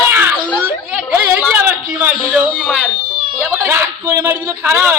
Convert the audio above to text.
এই আবার কি মার দিল? কি মার? রাগ করে মার দিল, খারাপ।